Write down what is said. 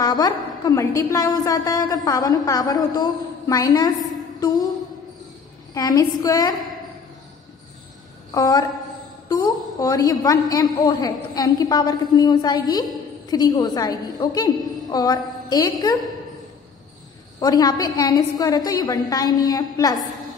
Power का multiply हो जाता है, अगर पावर में पावर हो तो -2m square और 2 और ये 1m और है तो m की पावर कितनी हो जाएगी, 3 हो जाएगी। ओके, और एक और यहाँ पे n square है तो ये 1 टाइम ही है, प्लस।